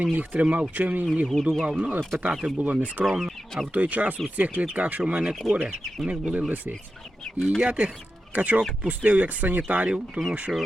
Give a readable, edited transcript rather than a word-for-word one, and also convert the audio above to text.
Він їх тримав, чим він їх годував, ну але питати було нескромно. А в той час у цих клітках, що в мене кури, у них були лисиці. І я тих качок пустив як санітарів, тому що